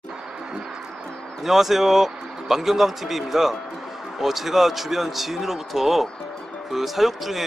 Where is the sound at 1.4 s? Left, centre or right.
Centre.